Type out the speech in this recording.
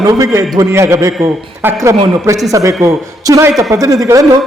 ನೋವಿಗೆ ಧ್ವನಿಯಾಗಬೇಕು, ಅಕ್ರಮವನ್ನು ಪ್ರಶ್ನಿಸಬೇಕು, ಚುನಾಯಿತ ಪ್ರತಿನಿಧಿಗಳನ್ನು.